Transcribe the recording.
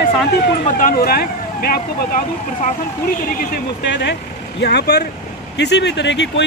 शांतिपूर्ण मतदान हो रहा है। मैं आपको बता दूं, प्रशासन पूरी तरीके से मुस्तैद है। यहाँ पर किसी भी तरह की कोई।